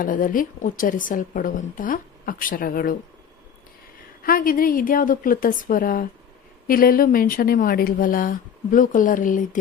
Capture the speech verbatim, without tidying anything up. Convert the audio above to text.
ಕಾಲದಲ್ಲಿ ಉಚ್ಚರಿಸಲ್ಪಡುವಂತಹ ಅಕ್ಷರಗಳು. ಹಾಗಿದ್ರೆ ಇದ್ಯಾವುದು ಪ್ಲುತಸ್ವರ? ಇಲ್ಲೆಲ್ಲೂ ಮೆನ್ಷನೇ ಮಾಡಿಲ್ವಲ್ಲ, ಬ್ಲೂ ಕಲರಲ್ಲಿ.